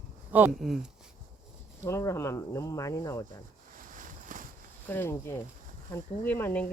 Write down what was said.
응. 손으로 하면 너무 많이 나오잖아. 그래서 이제 한 두 개만 남겨.